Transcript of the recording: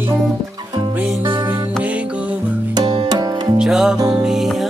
Rain, rain, rain, go away. Trouble me.